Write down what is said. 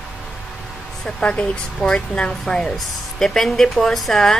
Sa pag-export ng files. Depende po sa